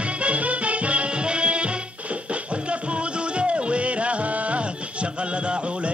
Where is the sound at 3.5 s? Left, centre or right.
Right.